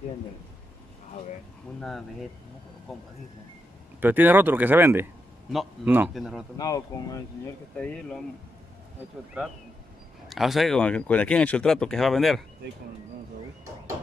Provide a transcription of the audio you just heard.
Tiene. A ver. Una vejete, no me acuerdo cómo dice. ¿Pero tiene rótulo que se vende? No, no tiene rótulo. No, con el señor que está ahí lo hemos hecho el trato. Ah, o sea, ¿con quién ha hecho el trato que se va a vender? Sí, con don Saúl.